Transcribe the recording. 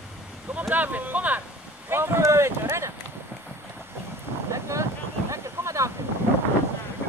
Kom op David, kom maar. Geen beweging, rennen. Lekker, lekker, kom maar David.